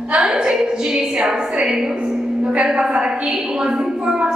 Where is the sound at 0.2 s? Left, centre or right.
Centre.